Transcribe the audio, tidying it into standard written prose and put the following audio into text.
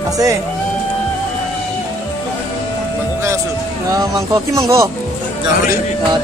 আছে। মাংস খাই আছো। মাংস কি মাংস? গাহৰি।